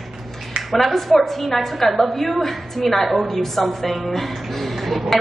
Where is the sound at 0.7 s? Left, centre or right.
Centre.